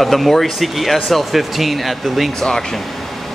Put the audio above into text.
Of the Mori Seiki SL15 at the Lynx auction.